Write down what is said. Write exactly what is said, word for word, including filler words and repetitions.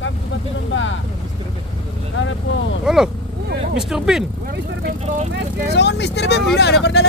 Halo, Mister Bean. Sound Mister Bean tidak ada.